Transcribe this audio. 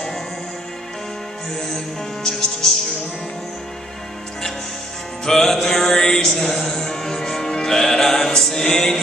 Just to show. But the reason that I'm singing.